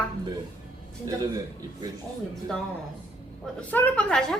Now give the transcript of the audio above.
네. 진짜 예전에 이쁘게 해주셨는데. 예쁘다. 솔로밤 다시.